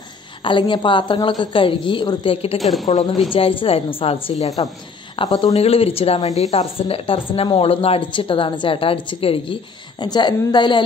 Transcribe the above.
അല്ലെങ്കിൽ ഞാൻ പാത്രങ്ങളൊക്കെ കഴുകി വൃത്തിയാക്കിയിട്ടൊക്കെ എടുക്കുള്ളൂ എന്ന് വിചാരിച്ചതായിരുന്നു, സാധിച്ചില്ല കേട്ടോ. അപ്പോൾ തുണികൾ വിരിച്ചിടാൻ വേണ്ടി ടെറസിന്റെ മുകളിലൊന്ന് അടിച്ചിട്ടതാണ് ചേട്ടാ, അടിച്ച് കഴുകി. എന്നുവെച്ചാൽ എന്തായാലും.